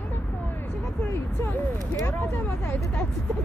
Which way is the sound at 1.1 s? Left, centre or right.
Left.